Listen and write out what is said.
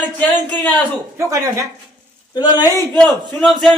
Challenge કરીને આવ્યો છું. શું કર્યો છે? પેલો નહીં, પેલો શું નામ છે?